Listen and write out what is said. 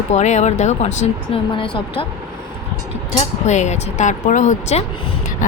পরে আবার দেখো কনস্ট্যান্ট মানে সবটা ঠিকঠাক হয়ে গেছে। তারপরে হচ্ছে।